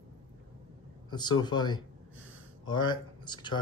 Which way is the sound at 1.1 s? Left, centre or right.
Centre.